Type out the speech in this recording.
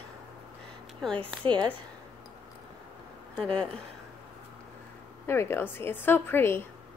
You can't really see it. There we go. See, it's so pretty.